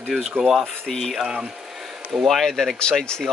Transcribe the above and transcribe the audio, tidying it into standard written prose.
Do is go off the wire that excites the